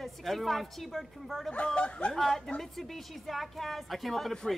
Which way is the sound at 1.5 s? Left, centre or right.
Left.